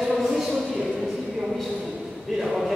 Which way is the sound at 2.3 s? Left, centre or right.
Centre.